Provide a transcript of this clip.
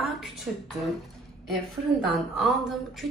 Küçülttüm. Fırından aldım.